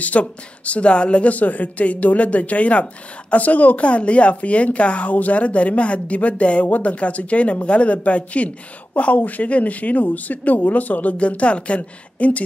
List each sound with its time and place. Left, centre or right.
0.0 s speech: left
11.1 s speech: left